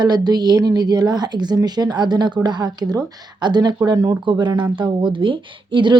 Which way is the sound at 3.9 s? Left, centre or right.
Right.